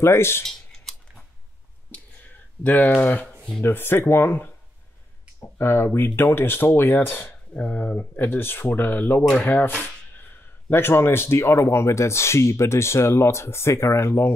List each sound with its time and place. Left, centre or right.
0.0 s speech: left
0.4 s a sound: centre
1.9 s a sound: left
2.6 s speech: left
3.6 s speech: left
5.6 s speech: left
7.5 s speech: left
8.2 s speech: left